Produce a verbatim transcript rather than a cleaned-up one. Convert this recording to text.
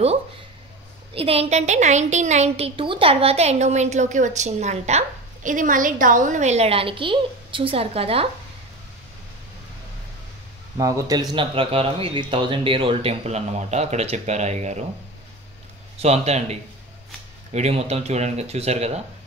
ఇదేంటంటే nineteen ninety two తర్వాత ఎండోమెంట్లోకి వచ్చిందంట. ఇది మళ్ళీ డౌన్ వెళ్ళడానికి చూసారు కదా. మాకు తెలిసిన ప్రకారం ఇది thousand year old temple అన్నమాట, అక్కడ చెప్పారు అయ్యగారు. సో అంతే అండి, వీడియో మొత్తం చూడండి, చూసారు కదా.